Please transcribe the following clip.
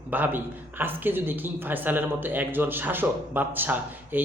ভাবি, আজকে যদি কিং ফায়সালের মতো একজন শাসক বাদশাহ এই